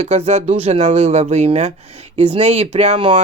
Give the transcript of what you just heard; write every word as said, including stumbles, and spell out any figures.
Коза дуже налила вим'я, і з неї прямо.